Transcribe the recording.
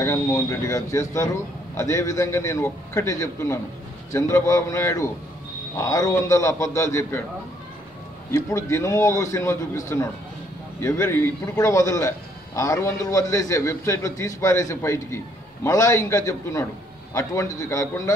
జగన్మోహన్ రెడ్డి గారు చేస్తారు. అదేవిధంగా నేను ఒక్కటే చెప్తున్నాను, చంద్రబాబు నాయుడు 600 అబద్ధాలు చెప్పాడు. ఇప్పుడు దినము ఒక సినిమా చూపిస్తున్నాడు. ఎవరు ఇప్పుడు కూడా వదలలే, 600 వదిలేసే వెబ్సైట్లో తీసి పారేసే బయటికి మళ్ళా ఇంకా చెప్తున్నాడు. అటువంటిది కాకుండా.